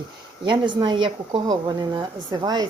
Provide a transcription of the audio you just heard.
Я не знаю, як у кого вони називаються.